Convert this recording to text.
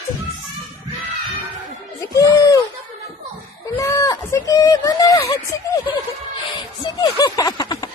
Sige. Kana, sige, banat. Sige. Sige.